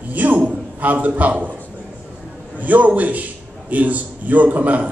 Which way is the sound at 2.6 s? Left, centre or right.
Right.